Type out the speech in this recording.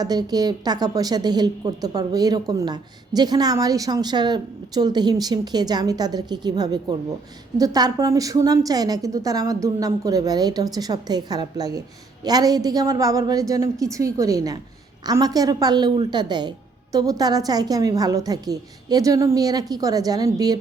তাদেরকে টাকা পয়সা দিয়ে হেল্প করতে পারবো এরকম না, যেখানে আমারই সংসার চলতে হিমশিম খেয়ে যায়, আমি তাদেরকে কিভাবে করব। কিন্তু তারপর আমি সুনাম চাই না, কিন্তু তারা আমার দুর্নাম করে বেড়ায়, এটা হচ্ছে সবথেকে খারাপ লাগে। আর এইদিকে আমার বাবার বাড়ির জন্য আমি কিছুই করি না, আমাকে আরও পারলে উল্টা দেয়, তবু তারা চায় কি আমি ভালো থাকি। এজন্য মেয়েরা কি করে জানেন, বিয়ের